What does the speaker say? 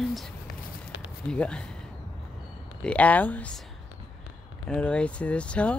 You got the owls and all the way to the top.